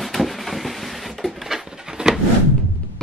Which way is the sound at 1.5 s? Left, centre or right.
Right.